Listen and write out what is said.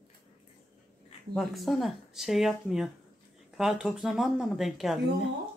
Baksana şey yapmıyor. Tok zamanla mı denk geldim ne? Yo.